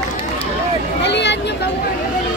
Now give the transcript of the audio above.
Dalian niyo ba?